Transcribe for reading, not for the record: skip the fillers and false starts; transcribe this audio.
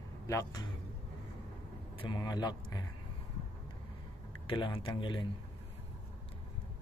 Lock. Ito mga lock. Ayan. Kailangan tanggalin.